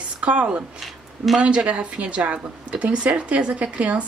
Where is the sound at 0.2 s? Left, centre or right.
Right.